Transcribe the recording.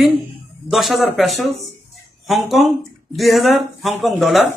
10,000 pesos, Hong Kong 2,000 Hong Kong dollar.